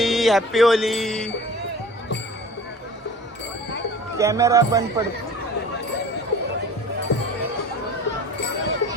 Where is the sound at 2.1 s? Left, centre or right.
Left.